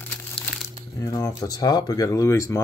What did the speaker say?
And off the top, we got a Luis